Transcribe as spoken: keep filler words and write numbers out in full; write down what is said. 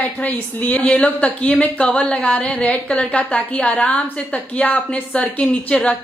बैठ रहे हैं इसलिए ये लोग तकिए में कवर लगा रहे हैं रेड कलर का, ताकि आराम से तकिया अपने सर के नीचे रख।